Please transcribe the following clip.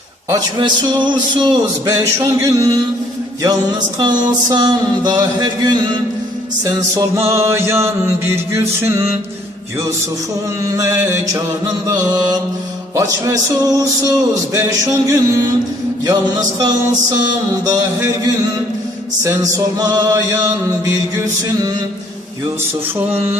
Aç ve susuz 5-10 gün, yalnız kalsam da her gün, sen solmayan bir gülsün Yusuf'un mekanında. Aç ve susuz 5-10 gün, yalnız kalsam da her gün, sen solmayan bir gülsün Yusuf'un.